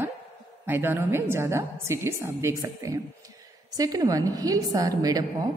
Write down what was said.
मैदानों में ज़्यादा सिटीज आप देख सकते हैं। Second one, hills are made up of.